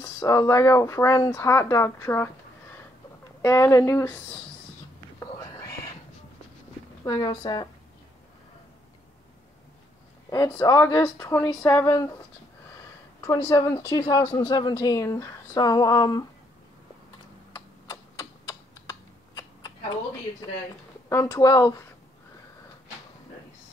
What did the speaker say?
A Lego Friends hot dog truck and a new Spider-Man Lego set. It's August 27th, 2017. So, How old are you today? I'm 12. Nice.